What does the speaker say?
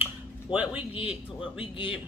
What we get, what we get.